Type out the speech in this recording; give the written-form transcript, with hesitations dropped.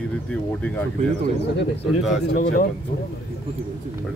ಈ ರೀತಿ ವೋಟಿಂಗ್ ಆಗಿದೆ ಅನ್ನೋದು ದೊಡ್ಡ ಚರ್ಚೆ ಬಂತು.